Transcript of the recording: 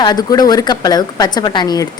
அது கூட 1 கப் அளவுக்கு பச்சை பட்டாணி எடுத்து.